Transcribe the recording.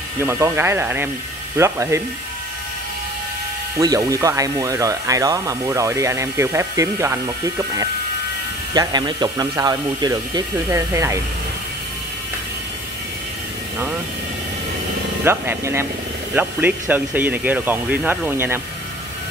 Nhưng mà có cái là anh em rất là hiếm. Ví dụ như có ai mua rồi, ai đó mà mua rồi đi, anh em kêu phép kiếm cho anh một chiếc cúp ẹt, chắc em nói chục năm sau em mua chưa được chiếc thứ thế này. Nó rất đẹp nha anh em, lóc liếc sơn si này kia rồi còn riêng hết luôn nha anh em.